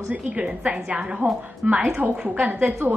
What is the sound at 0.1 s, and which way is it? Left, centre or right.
A woman's voice, right.